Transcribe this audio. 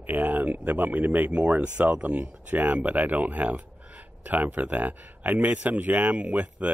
And they want me to make more and sell them jam, but I don't have time for that. I made some jam with the